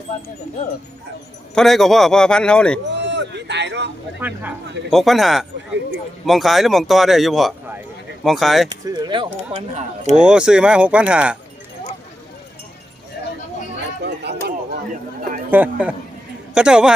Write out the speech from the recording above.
เท่าไหร่ก็พ่อ พ่อพันธุ์เฮานี่ 6,500 หม่องขายหรือหม่องต่อได้อยู่พ่อ หม่องขาย ซื้อแล้ว 6,500 โอ้ ซื้อมา 6,500 เขาเจ้ามา